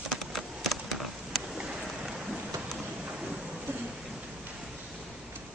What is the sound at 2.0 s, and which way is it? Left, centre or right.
Rain, centre.